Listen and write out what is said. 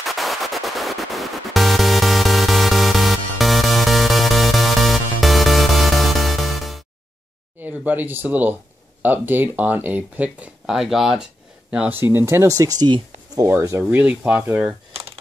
Hey everybody, just a little update on a pick I got. Now, see, Nintendo 64 is a really popular